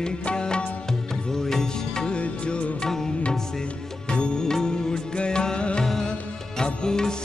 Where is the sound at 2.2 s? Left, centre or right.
Left.